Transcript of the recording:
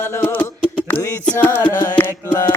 তুই ছাড়া একলা।